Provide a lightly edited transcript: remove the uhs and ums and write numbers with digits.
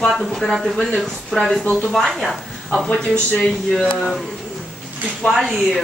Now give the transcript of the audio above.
Адекватно покарати винних в справі зґвалтування, а потім ще й в підпалі.